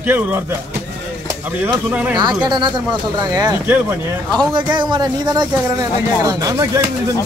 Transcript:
கேளு ஒரு வார்த்தை. அப்படி ஏதாவது சொன்னாங்கன்னா நான் கேட்டா என்ன தெரியுமா சொல்றாங்க? நீ கேளுப்பா. நீ அவங்க கேட்க மாட்டேன், நீ தானே கேக்குறேன்னு என்ன கேக்குறாங்க? நான் தான் கேட்கறேன்.